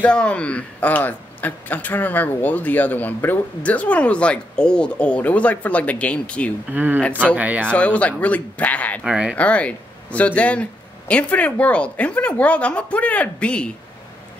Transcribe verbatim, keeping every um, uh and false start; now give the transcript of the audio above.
Um, uh, I, I'm trying to remember what was the other one, but it, this one was like old, old. It was like for like the GameCube, and so Mm, okay, yeah, so it was like really bad. All right, all right. So then, Infinite World, Infinite World. I'm gonna put it at B.